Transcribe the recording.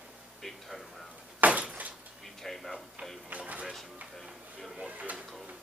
Big turnaround because we came out, we played more aggressive, we played more physical.